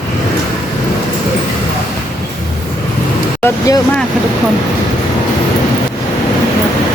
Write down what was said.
รถเยอะมากค่ะทุกคน